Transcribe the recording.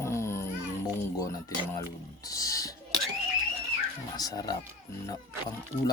Munggo natin, mga lods. Masarap na pang-ulam.